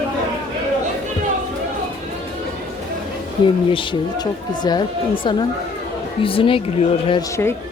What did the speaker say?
Yemyeşil, çok güzel. İnsanın yüzüne gülüyor her şey.